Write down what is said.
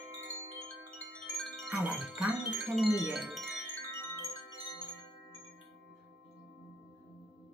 Al Arcángel Miguel.